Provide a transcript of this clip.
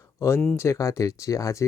언제가 될지 아직.